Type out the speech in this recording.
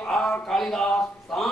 R. Kalidas.